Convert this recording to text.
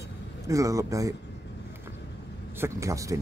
Little update. Second casting.